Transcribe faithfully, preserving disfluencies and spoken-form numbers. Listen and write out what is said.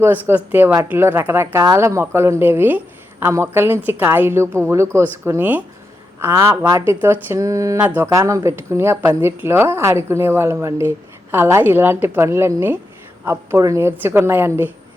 కోసుకొస్తే వాటిలో రకరకాల మొక్కలు ఉండేవి. ఆ మొక్కల నుంచి కాయలు పువ్వులు కోసుకుని ఆ వాటితో చిన్న దుకాణం పెట్టుకుని ఆ పందిట్లో ఆడుకునే వాళ్ళమండి. అలా ఇలాంటి పనులన్నీ అప్పుడు నేర్చుకున్నాయండి.